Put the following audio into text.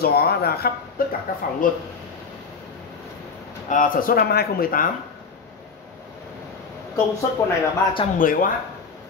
Gió ra khắp tất cả các phòng luôn. Sản xuất năm 2018. Công suất con này là 310W.